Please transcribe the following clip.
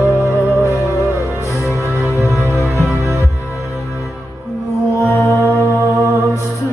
Who wants to